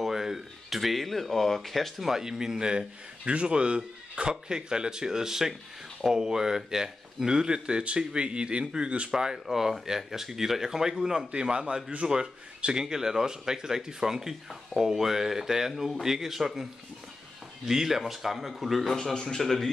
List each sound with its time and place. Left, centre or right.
0.0 s speech: centre
2.0 s speech: centre; by 9.1 s right
9.1 s speech: centre
17.6 s speech: centre